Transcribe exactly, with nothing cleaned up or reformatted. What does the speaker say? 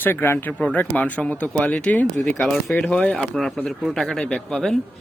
গ্রান্টের product, মানসম্মত quality. যদি colour fade হয়, আপনারা আপনাদের পুরো টাকাটাই ব্যাক পাবেন।